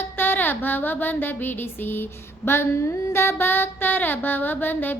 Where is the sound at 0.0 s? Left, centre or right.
Left.